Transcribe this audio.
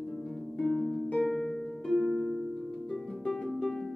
(no speech)